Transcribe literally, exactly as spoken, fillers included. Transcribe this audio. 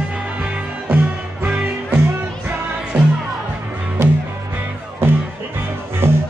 Bring good times, come on.